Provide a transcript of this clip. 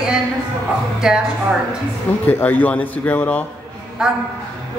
N-art. Okay, are you on Instagram at all?